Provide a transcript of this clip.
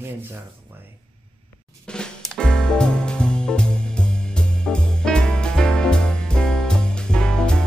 Hands out of the way.